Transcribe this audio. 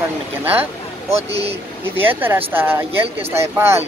Κάνουν κενά, ότι ιδιαίτερα στα ΓΕΛ και στα ΕΠΑΛ.